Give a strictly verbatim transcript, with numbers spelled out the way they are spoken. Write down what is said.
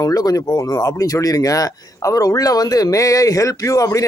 உள்ளே கொஞ்சம் போகணும் அப்படின்னு சொல்லிடுங்க. அப்புறம் உள்ளே வந்து "May I help you?" அப்படின்னு.